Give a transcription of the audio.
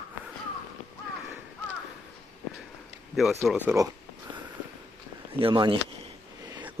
ではそろそろ山に。